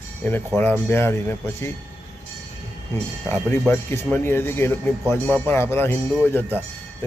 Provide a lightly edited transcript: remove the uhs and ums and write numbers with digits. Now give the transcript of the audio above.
એને ખોળામાં બેહાડીને પછી આપણી બદકિસ્મતી હતી કે એ લોકોની ફૌજમાં પણ આપણા હિન્દુઓ જ હતા.